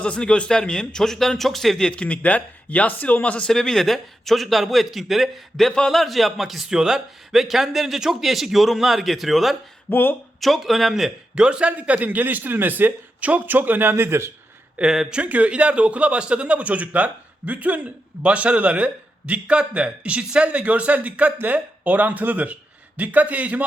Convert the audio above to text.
Fazlasını göstermeyeyim. Çocukların çok sevdiği etkinlikler. Yaz olması sebebiyle de çocuklar bu etkinlikleri defalarca yapmak istiyorlar ve kendilerince çok değişik yorumlar getiriyorlar. Bu çok önemli. Görsel dikkatin geliştirilmesi çok çok önemlidir. Çünkü ileride okula başladığında bu çocuklar bütün başarıları dikkatle, işitsel ve görsel dikkatle orantılıdır. Dikkat eğitimi.